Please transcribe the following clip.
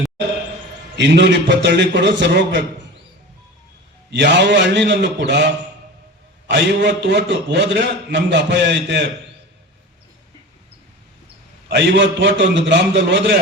220 ಹಳ್ಳಿ ಕೂಡ ಸರ್ ಹೋಗ್ಬೇಕು. ಯಾವ ಹಳ್ಳಿನಲ್ಲೂ ಕೂಡ 50 ಓಟು ಹೋದ್ರೆ ನಮ್ಗೆ ಅಪಾಯ ಐತೆ. 50 ಓಟು ಒಂದು ಗ್ರಾಮದಲ್ಲಿ ಹೋದ್ರೆ.